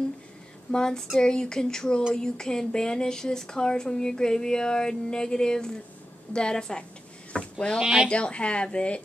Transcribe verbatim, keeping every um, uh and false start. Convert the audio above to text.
Monster you control, you can banish this card from your graveyard, negative that effect. Well, I don't have it.